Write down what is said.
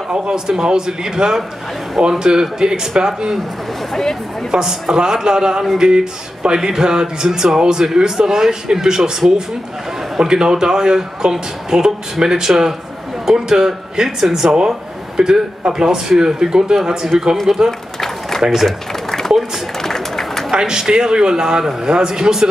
Auch aus dem Hause Liebherr. Und die Experten, was Radlader angeht, bei Liebherr, die sind zu Hause in Österreich, in Bischofshofen. Und genau daher kommt Produktmanager Gunther Hilzensauer. Bitte Applaus für den Gunther. Herzlich willkommen, Gunther. Danke sehr. Und ein Stereolader. Ja, also ich musste